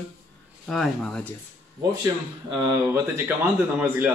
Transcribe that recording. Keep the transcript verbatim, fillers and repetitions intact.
Ай, молодец. В общем, э, вот эти команды, на мой взгляд,